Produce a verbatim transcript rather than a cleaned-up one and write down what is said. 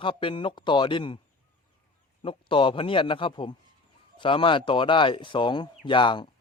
ครับเป็นนกต่อดิน นกต่อพะเนียดนะครับผม สามารถต่อได้สองอย่าง